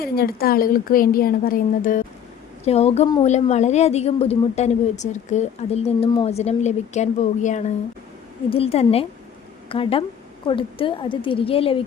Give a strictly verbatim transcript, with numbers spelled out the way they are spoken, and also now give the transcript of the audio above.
തിരഞ്ഞെടുത്ത ആളുകൾക്ക് വേണ്ടിയാണ് പറയുന്നത്. രോഗം മൂലം വളരെയധികം ബുദ്ധിമുട്ട് അനുഭവിച്ചവർക്ക് അതിൽ നിന്നും മോചനം ലഭിക്കാൻ പോവുകയാണ്. ഇതിൽ തന്നെ കടം കൊടുത്ത് അത് തിരികെ ലഭിക്കാൻ.